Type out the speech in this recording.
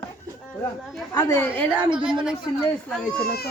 আরে এটা আমি তো মনে হচ্ছে লেস লাগাইছি না।